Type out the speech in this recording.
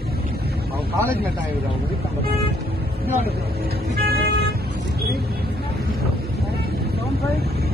அவன் college mate ஆகிடுது, அவங்க வீட்டு நம்பர். 75.